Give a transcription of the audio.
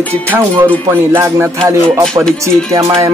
ठाउँहरू पनि लाग्न थाल्यो अपरिचित, त्यहाँ माया।